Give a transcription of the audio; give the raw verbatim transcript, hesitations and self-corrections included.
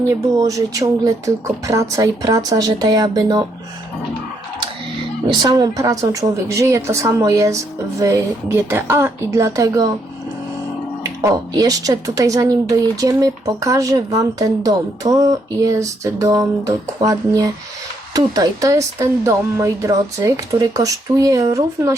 Nie było, że ciągle tylko praca i praca, że to jakby no nie samą pracą człowiek żyje, to samo jest w G T A i dlatego o, jeszcze tutaj zanim dojedziemy, pokażę wam ten dom. To jest dom dokładnie tutaj. To jest ten dom, moi drodzy, który kosztuje równo